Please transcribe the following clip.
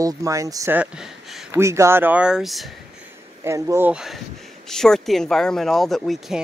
Old mindset. We got ours, and we'll short the environment all that we can.